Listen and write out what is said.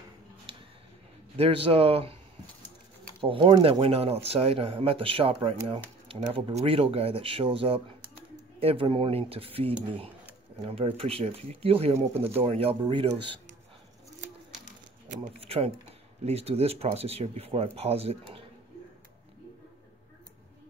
There's a horn that went on outside. I'm at the shop right now, and I have a burrito guy that shows up every morning to feed me, and I'm very appreciative. You'll hear him open the door and yell burritos. I'm going to try and at least do this process here before I pause it.